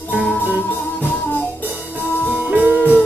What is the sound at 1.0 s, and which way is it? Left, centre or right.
Music, left.